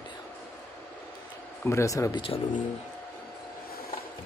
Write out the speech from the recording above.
Compressor अभी चालू नहीं हुआ।